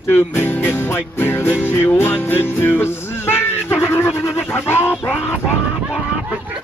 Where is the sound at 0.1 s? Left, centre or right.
Left.